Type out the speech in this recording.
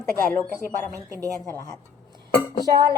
Tagalog kasi para maintindihan sa lahat. So,